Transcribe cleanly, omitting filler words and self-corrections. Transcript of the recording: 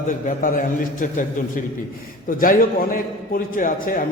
বেতার এনলিস্টেড একজন শিল্পী। তো যাই হোক, অনেক পরিচয় আছে। আমি।